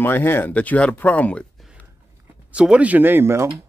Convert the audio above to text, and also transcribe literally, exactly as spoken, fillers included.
My hand that you had a problem with. So what is your name, ma'am?